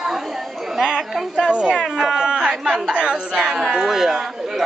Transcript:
来，阿公照相啊，太慢来了啦。不会啊。